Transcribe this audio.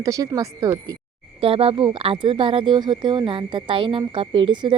तशीच मस्त होती. त्या बाबूक आजच 12 दिवस होते हो ना, त्या ताईन आमका पेढी सुद्धा.